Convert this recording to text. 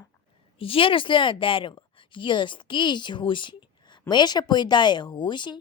Є рослина дерево, її листки їсть гусінь. Миша поїдає гусінь.